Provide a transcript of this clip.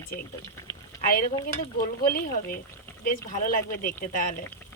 একদম। আর এরকম কিন্তু গোল গোলই হবে, বেশ ভালো লাগবে দেখতে তাহলে।